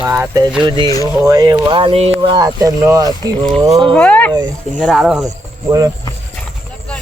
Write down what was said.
વાત જુદી હોય, વાલી વાત નોખી હોય. સિંગર આરો હવે. બોલો.